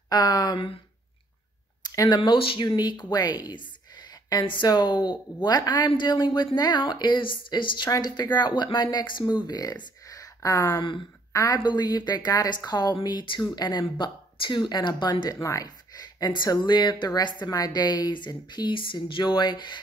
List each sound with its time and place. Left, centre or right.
0.1 s speech: left
2.0 s speech: left
7.9 s speech: left
9.5 s speech: left
10.0 s a sound: left
11.3 s speech: left
15.3 s speech: left
17.5 s speech: left